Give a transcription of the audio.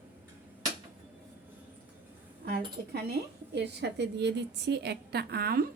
আর এখানে এর সাথে দিয়ে দিচ্ছি একটা আম।